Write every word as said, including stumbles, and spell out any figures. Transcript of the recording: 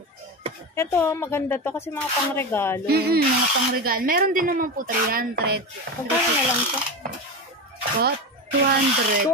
Ito, maganda to kasi mga pangregalo. Mm-mm, mga pangregalo. Meron din naman po three hundred. Magkano na lang to? Po, two hundred.